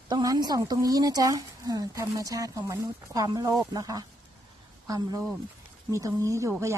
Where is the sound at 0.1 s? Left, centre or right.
Centre.